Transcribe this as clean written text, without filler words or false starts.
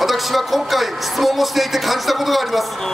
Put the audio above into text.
私は今回質問をしていて感じたことがあります。